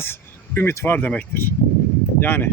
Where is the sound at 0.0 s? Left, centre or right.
Left.